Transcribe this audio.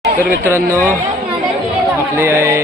तर मित्रांनो, आपले आहे.